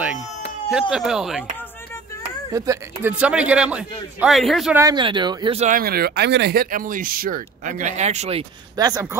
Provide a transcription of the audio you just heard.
Hit the building. Did somebody get Emily? All right, here's what I'm going to do. Here's what I'm going to do. I'm going to hit Emily's shirt. I'm going to actually, I'm calling.